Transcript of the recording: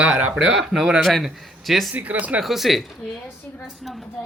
બહાર આપણે હો, નવરા રહીને. જય શ્રી કૃષ્ણ ખુશી. જય શ્રી કૃષ્ણ બધા.